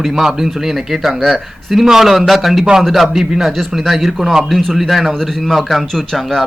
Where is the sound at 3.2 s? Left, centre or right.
Centre.